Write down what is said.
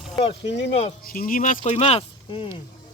শিঙি মাছ। শিঙ্গি মাছ, কই মাছ? হুম।